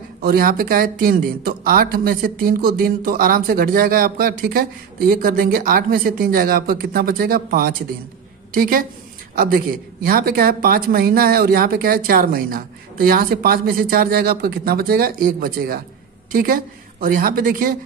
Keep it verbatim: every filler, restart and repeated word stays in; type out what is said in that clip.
और यहाँ पे क्या है तीन दिन, तो आठ में से तीन को दिन तो आराम से घट जाएगा आपका, ठीक है। तो ये कर देंगे, आठ में से तीन जाएगा आपका कितना बचेगा, पाँच दिन, ठीक है। अब देखिए यहाँ पे क्या है पाँच महीना है और यहाँ पे क्या है चार महीना, तो यहाँ से पाँच में से चार जाएगा आपका कितना बचेगा, एक बचेगा, ठीक है। और यहाँ पे देखिए।